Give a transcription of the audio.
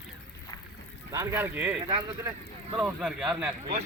దానికి దానికి ఆరు.